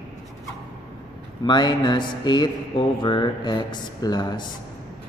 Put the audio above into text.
Minus 8 over x plus